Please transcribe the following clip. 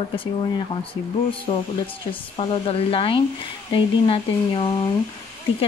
Kasi uwi na ako ng Cebu. So, let's just follow the line. Ready natin yung ticket.